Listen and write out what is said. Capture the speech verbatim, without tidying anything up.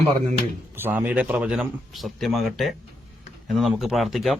പറഞ്ഞെന്നേ ഉള്ളൂ. സ്വാമിയുടെ പ്രവചനം സത്യമാകട്ടെ എന്ന് നമുക്ക് പ്രാർത്ഥിക്കാം.